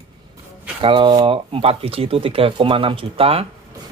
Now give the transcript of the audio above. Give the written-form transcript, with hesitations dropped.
Kalau 4 biji itu 3,6 juta.